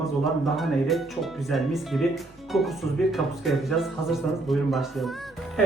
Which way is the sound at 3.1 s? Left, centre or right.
Centre.